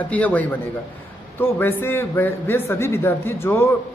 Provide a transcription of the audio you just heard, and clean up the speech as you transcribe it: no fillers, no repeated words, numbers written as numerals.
है वही बनेगा। तो वैसे वे सभी विद्यार्थी जो